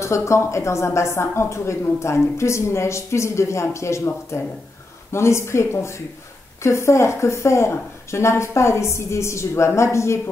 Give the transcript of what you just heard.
Notre camp est dans un bassin entouré de montagnes. Plus il neige, plus il devient un piège mortel. Mon esprit est confus. Que faire? Que faire? Je n'arrive pas à décider si je dois m'habiller pour